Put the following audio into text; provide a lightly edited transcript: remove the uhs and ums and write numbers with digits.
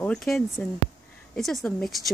Orchids, and it's just a mixture.